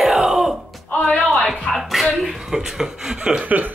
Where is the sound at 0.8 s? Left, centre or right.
Left.